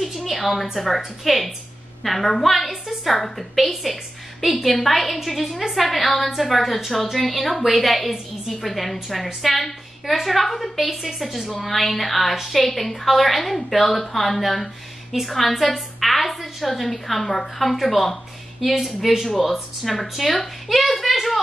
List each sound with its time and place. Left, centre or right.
0.0 s a woman's voice: centre
20.2 s a woman's voice: centre